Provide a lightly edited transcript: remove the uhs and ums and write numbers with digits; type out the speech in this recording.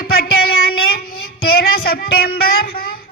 पटेल याने 13 सप्टेंबर.